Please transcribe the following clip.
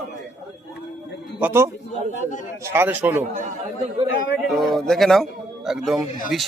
কত? 16.5। তো দেখে নাও একদম।